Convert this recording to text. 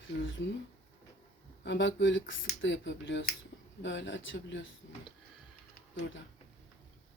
Yapıyoruz bunu? Ha bak, böyle kısık da yapabiliyorsun. Böyle açabiliyorsun. Burada.